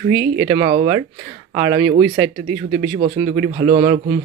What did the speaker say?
শুই, এটা মা বাবার। আর আমি ওই সাইডটাতেই শুতে বেশি পছন্দ করি, ভালো আমার ঘুম।